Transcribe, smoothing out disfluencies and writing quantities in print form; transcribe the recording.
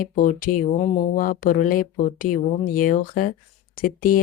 போற்றி. ஓம் மூவா பொருளே போற்றி. ஓம் யோக சித்தியே.